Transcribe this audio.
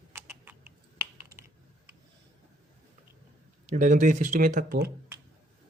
এটা কিন্তু এই সিস্টেমেই থাকবো।